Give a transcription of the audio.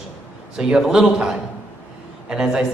So you have a little time. And as I